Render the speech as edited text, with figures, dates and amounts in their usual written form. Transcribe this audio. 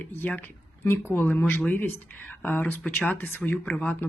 Як ніколи можливість розпочати свою приватну.